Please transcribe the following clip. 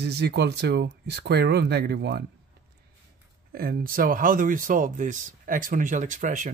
Is equal to square root of negative 1. And so how do we solve this exponential expression?